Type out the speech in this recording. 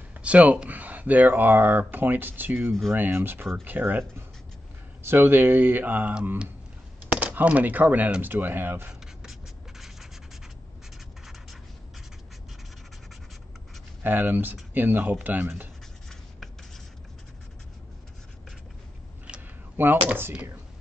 So there are 0.2 grams per carat. So how many carbon atoms do I have? Atoms in the Hope Diamond. Well, let's see here.